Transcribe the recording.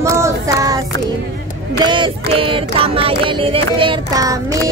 Así. Despierta, Mayeli, despierta.